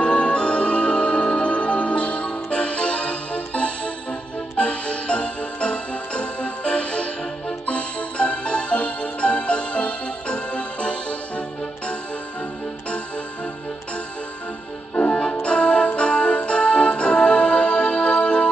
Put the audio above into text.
(no speech)